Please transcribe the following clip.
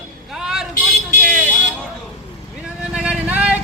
Car గుర్తుకే. వినోదన్న గారి.